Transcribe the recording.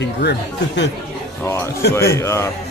Grim. Alright, sweet.